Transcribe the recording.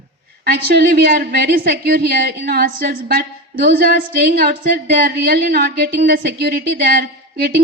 Actually, we are very secure here in hostels, but those who are staying outside, they are really not getting the security. They are getting.